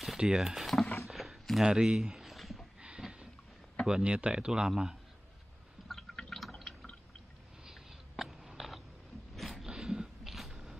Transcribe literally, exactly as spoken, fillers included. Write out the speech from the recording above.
Jadi ya nyari buat nyetak itu lama.